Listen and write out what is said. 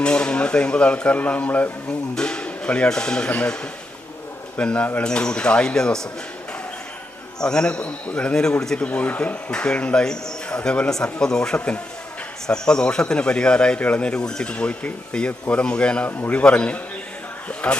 300-350 ആൾക്കാരെല്ലാം നമ്മളെ മുമ്പ് കളിയാട്ടത്തിന്റെ സമയത്ത് പിന്നെ ഇളനീര് കുടിക്കുക ആയില്യ ദിവസം. അങ്ങനെ ഇളനീര് കുടിച്ചിട്ട് പോയിട്ട് കുട്ടികളുണ്ടായി. അതേപോലെ സർപ്പദോഷത്തിന് പരിഹാരമായിട്ട് ഇളനീര് കുടിച്ചിട്ട് പോയിട്ട് തെയ്യക്കോലം മുഖേന മൊഴി പറഞ്ഞ് ആ.